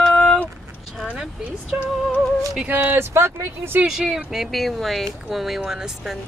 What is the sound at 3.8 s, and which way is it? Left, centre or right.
Speech, centre.